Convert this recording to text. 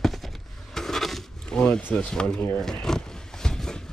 What's this one here?